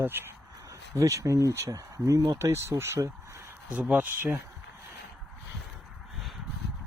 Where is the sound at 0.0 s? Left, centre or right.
Right.